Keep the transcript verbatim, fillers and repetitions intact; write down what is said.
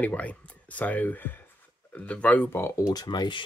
Anyway, so the robot automation.